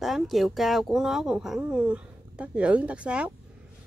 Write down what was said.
8, chiều cao của nó còn khoảng tấc rưỡi, tấc 6.